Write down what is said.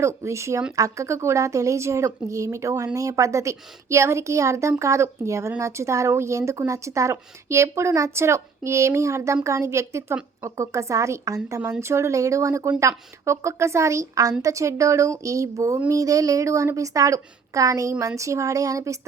విషయం అక్కకు కూడా తెలియజేయడు. ఏమిటో అన్నయ్య పద్ధతి ఎవరికీ అర్థం కాదు. ఎవరు నచ్చుతారో, ఎందుకు నచ్చుతారో, ఎప్పుడు నచ్చరో ఏమీ అర్థం కాని వ్యక్తిత్వం. ఒక్కొక్కసారి అంత మంచోడు లేడు అనుకుంటాం, ఒక్కొక్కసారి అంత చెడ్డోడు ఈ భూమి మీదే లేడు అనిపిస్తాడు. కానీ మంచివాడే అనిపిస్తుంది.